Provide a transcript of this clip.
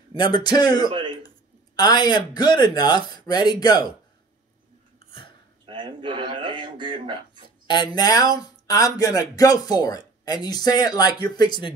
Number two, I am good enough. Ready, go. I am good enough. I am good enough. And now I'm going to go for it. And you say it like you're fixing to